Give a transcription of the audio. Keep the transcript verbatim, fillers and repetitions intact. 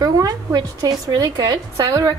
One, which tastes really good. So I would recommend.